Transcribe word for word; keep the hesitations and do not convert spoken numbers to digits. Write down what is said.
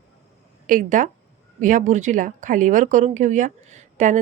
एकदा ह्या भुर्जीला खालीवर करून घेऊया. त्यानंतर.